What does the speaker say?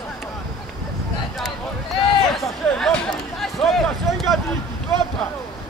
ლოთა შენ, ლოთა, ლოთა შენ გადი იქ, ლოთა.